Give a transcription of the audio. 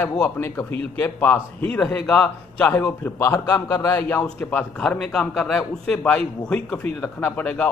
वो अपने कफील के पास ही रहेगा, चाहे वो फिर बाहर काम कर रहा है या उसके पास घर में काम कर रहा है, उसे भाई वही कफील रखना पड़ेगा।